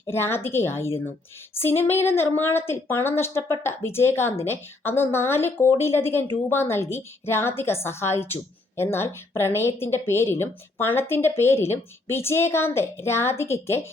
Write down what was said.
രാധികയായിരുന്നു. സിനിമയുടെ നിർമ്മാണത്തിൽ പണം നഷ്ടപ്പെട്ട വിജയകാന്തിന് അന്ന് 4 കോടിയിലധികം രൂപ നൽകി രാധിക സഹായിച്ചു. എന്നാൽ പ്രണയത്തിന്റെ പേരിലും പണത്തിന്റെ പേരിലും വിജയകാന്ത് രാധികയ്ക്ക്